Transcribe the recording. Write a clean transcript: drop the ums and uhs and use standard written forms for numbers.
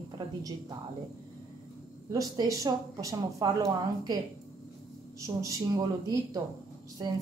Infradigitale. Lo stesso possiamo farlo anche su un singolo dito, senza.